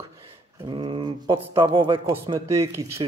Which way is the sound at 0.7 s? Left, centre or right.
Centre.